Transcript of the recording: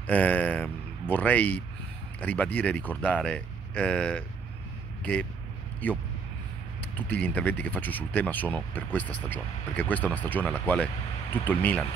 Vorrei ribadire e ricordare che io tutti gli interventi che faccio sul tema sono per questa stagione, perché questa è una stagione alla quale tutto il Milan,